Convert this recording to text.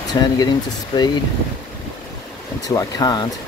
Turning it into speed until I can't.